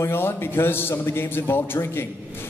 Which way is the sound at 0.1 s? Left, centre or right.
Left.